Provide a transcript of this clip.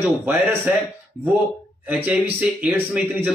जो वायरस है वो HIV से एड्स में इतनी जल्दी।